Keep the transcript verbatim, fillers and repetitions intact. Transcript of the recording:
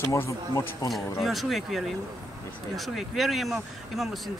Se možda moći ponovo vratiti? Još uvijek vjerujemo. Još uvijek vjerujemo. Imamo